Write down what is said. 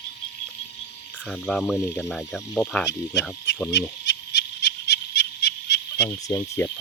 คาดว่ามื้อนี้ก็น่าจะบ่พลาดอีกนะครับ ฝนนี่ ฟังเสียงเขียด